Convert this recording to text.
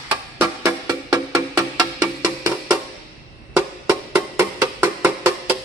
(no speech)